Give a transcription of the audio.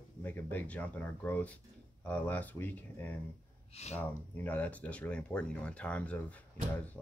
Make a big jump in our growth last week, and that's really important. You know, in times of, you know,